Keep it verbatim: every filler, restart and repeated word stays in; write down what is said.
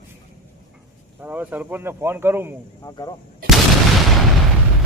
Sir, હવે સરપંચને phone કરું હું. હા, કરો.